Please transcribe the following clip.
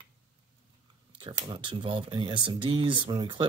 Careful not to involve any SMDs when we clip.